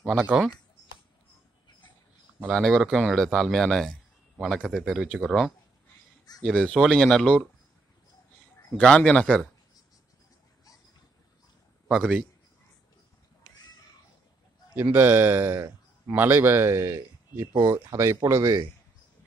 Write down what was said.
வணக்கம். உங்கள் அனைவருக்கும் எங்களுடைய தாழ்மையான வணக்கத்தை தெரிவிச்சுக்கிறோம். இது சோழிங்கநல்லூர் காந்தி நகர் பகுதி. இந்த மலை இப்பொழுது.